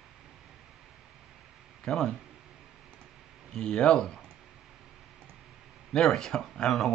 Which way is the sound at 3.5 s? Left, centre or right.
Centre.